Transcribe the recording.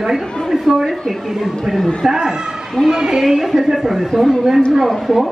Hay dos profesores que quieren permutar. Uno de ellos es el profesor Rubén Rojo.